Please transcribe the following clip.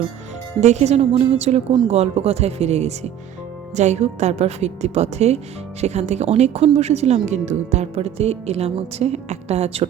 দেখে যেন মনে হচ্ছিল কোন গল্প কথায় ফিরে গেছি। যাই হোক, তারপর ফিরতি পথে সেখান থেকে অনেকক্ষণ বসেছিলাম কিন্তু তারপরেতে এলাম হচ্ছে একটা ছোট্ট।